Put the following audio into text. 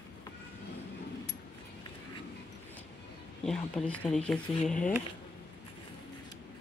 यहाँ पर इस तरीके से ये है।